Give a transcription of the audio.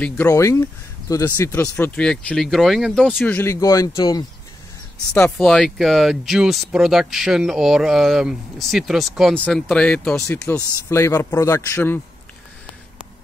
Growing, to the citrus fruit we actually growing, and those usually go into stuff like juice production or citrus concentrate or citrus flavor production.